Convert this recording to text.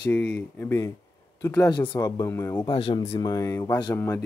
Cheri, enben, tout lajan sa w ap ban mwen, ou pa janm di m anyen, ou pa janm mande.